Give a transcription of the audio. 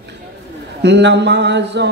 नमाज़ों।